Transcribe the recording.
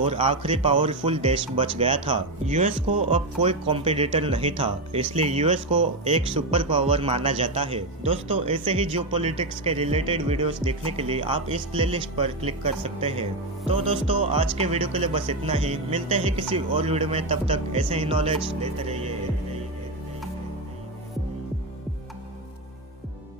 और आखिरी पावरफुल देश बच गया था। यूएस को अब कोई कॉम्पिटिटर नहीं था, इसलिए यूएस को एक सुपर पावर माना जाता है। दोस्तों, ऐसे ही जियोपॉलिटिक्स के रिलेटेड वीडियोस देखने के लिए आप इस प्लेलिस्ट पर क्लिक कर सकते हैं। तो दोस्तों, आज के वीडियो के लिए बस इतना ही। मिलते हैं किसी और वीडियो में, तब तक ऐसे ही नॉलेज लेते रहिए।